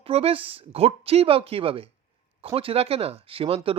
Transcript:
প্রবেশ ঘটছেই বা কীভাবে, খোঁজ রাখে না সীমান্ত।